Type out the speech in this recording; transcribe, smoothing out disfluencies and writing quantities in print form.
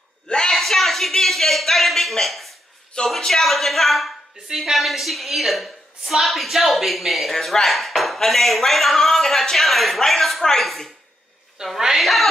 Last challenge she did, she ate 30 Big Macs. So we challenging her to see how many she can eat a Sloppy Joe Big Mac. That's right. Her name Raina Hong and her channel is Raina's Crazy. So Raina.